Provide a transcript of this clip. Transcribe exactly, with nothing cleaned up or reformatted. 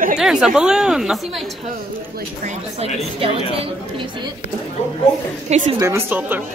There's a balloon. You can see my toe, like print. It's like a skeleton. Can you see it? Casey's name is still up there.